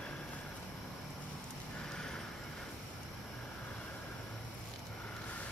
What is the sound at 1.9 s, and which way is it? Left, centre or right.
Vehicle, centre.